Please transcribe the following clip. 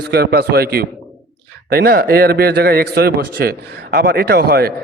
Square plus y cube, তাই না? এ আর B এর জায়গায় এক্স ওয়াই বসছে। আবার এটাও হয়।